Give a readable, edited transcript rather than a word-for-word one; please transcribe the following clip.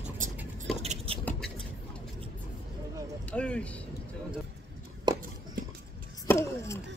아유, 씨.